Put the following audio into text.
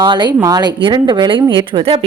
காலை மாலை 2 வேளையும் ஏற்றுவது.